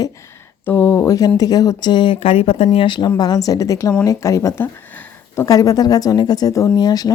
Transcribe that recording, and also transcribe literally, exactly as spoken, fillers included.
তো ওইখান থেকে হচ্ছে কারি পাতা নিয়ে আসলাম। বাগান সাইডে দেখলাম অনেক কারি পাতা, তো কারি পাতার গাছ অনেক আছে, তো নিয়ে আসলাম।